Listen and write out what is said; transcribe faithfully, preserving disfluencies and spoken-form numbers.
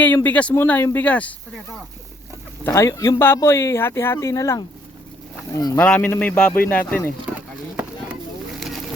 Yung bigas muna, yung bigas. Tsaka yung, yung baboy, hati-hati na lang. Mm, marami na may baboy natin eh.